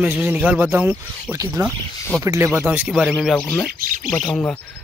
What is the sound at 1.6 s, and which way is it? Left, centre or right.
Speech, right.